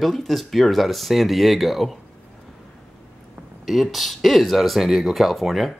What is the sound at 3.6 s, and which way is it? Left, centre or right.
Speech, centre.